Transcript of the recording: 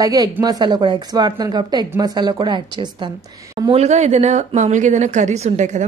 అలాగే ఎగ్ మసాలా కూడా, ఎగ్స్ వాడుతున్నాను కాబట్టి ఎగ్ మసాలా కూడా యాడ్ చేస్తాను. మామూలుగా ఏదైనా కర్రీస్ ఉంటాయి కదా.